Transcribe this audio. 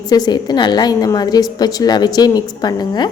சேர்த்து நல்லா இந்த மாதிரி ஸ்பெச்சுலா வச்சே மிக்ஸ் பண்ணுங்கள்.